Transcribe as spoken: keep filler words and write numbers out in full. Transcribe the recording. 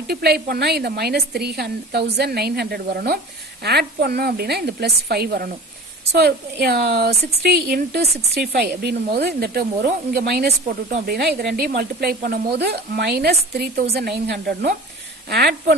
Multiply பண்ணால் இந்த minus three hun thousand nine hundred வரணும். ஆட் பண்ணோம் அப்படின்னா இந்த ப்ளஸ் ஃபைவ் வரணும். So sixty into sixty five அப்படின்னும் போது இந்த டேர்ம் வரும். இங்கே மைனஸ் போட்டுட்டோம் அப்படின்னா இது ரெண்டையும் மல்டிப்ளை பண்ணும்போது minus three thousand nine ஹண்ட்ரட்னும் add பண்ண.